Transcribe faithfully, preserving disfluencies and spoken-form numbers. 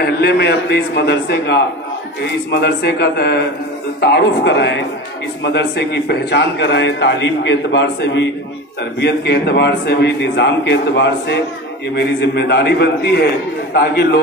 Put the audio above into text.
मोहल्ले में अपने इस मदरसे का इस मदरसे का तारुफ़ कराएं, इस मदरसे की पहचान कराएं, तालीम के एतबार से भी, तरबियत के एतबार से भी, निज़ाम के एतबार से। ये मेरी ज़िम्मेदारी बनती है ताकि लोग।